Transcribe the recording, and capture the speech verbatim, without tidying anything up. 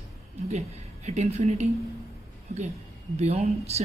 Okay, at infinity, okay, beyond.